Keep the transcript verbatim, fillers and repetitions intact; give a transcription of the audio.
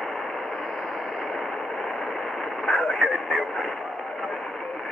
Okay, Jim. I suppose.